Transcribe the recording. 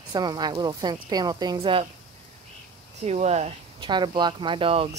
Some of my little fence panel things up to try to block my dogs.